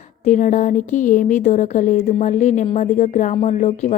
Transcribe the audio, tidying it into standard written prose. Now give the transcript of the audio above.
తినడానికి ఏమీ దొరకలేదు. మళ్ళీ నెమ్మదిగా గ్రామంలోకి.